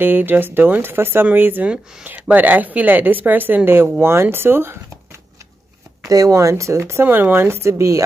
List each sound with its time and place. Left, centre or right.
0.0 s speech: right
6.0 s speech: right